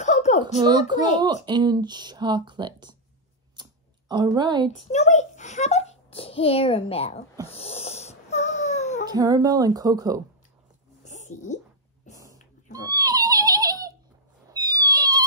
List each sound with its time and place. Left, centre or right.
0.0 s a sound: left
0.6 s speech: centre
4.1 s speech: centre
4.9 s a child's voice: left
7.5 s wheeze: left
9.0 s speech: centre
11.1 s a sound: left
12.1 s whispering: left
12.7 s a sound: centre